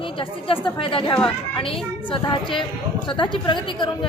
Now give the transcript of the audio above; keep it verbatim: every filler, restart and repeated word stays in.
जास्तीत जास्त फायदा घ्यावा आणि स्वतःचे स्वतःची प्रगती करून घ्यावी.